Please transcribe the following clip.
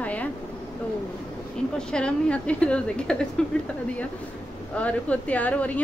आया तो इनको शर्म नहीं आती, रोज़े के हालत में बिठा दिया और खुद तैयार हो रही हैं।